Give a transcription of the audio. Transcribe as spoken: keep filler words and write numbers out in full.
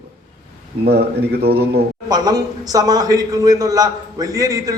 ഇന്ന് എനിക്ക് തോന്നുന്നു. പണം സമാഹരിക്കുന്നു എന്നുള്ള വലിയ രീതിയിൽ.